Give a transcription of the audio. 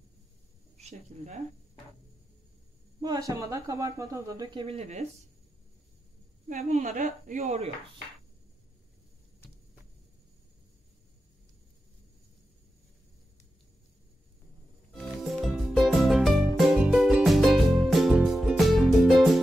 Bu şekilde. Bu aşamada kabartma tozu da dökebiliriz. Ve bunları yoğuruyoruz.